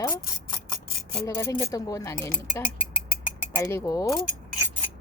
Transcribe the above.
벌레가 생겼던 건 아니니까 말리고.